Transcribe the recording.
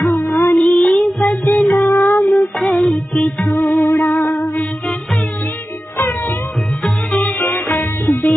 बदनाम करके छोड़ा।